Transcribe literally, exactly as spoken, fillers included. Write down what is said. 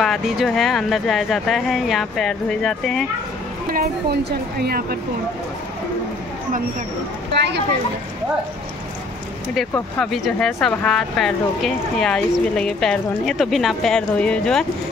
बाद ही जो है अंदर जाया जाता है, यहाँ पैर धोए जाते हैं। फोन चल, यहाँ पर फोन बंद कर दो। आएगा फिर। देखो अभी जो है सब हाथ पैर धो के, या इस भी लगे पैर धोने, तो बिना पैर धोए जो है।